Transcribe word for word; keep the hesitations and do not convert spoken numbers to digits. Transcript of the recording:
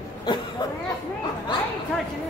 Don't ask me, but I ain't touching it.